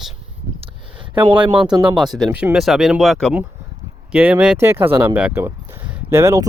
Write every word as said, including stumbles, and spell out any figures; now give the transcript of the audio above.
Hem olay mantığından bahsedelim. Şimdi mesela benim bu ayakkabım G M T kazanan bir ayakkabı. Level otuz.